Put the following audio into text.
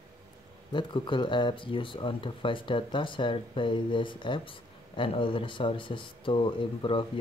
Let Google Apps use on-device data shared by these apps and other sources to improve.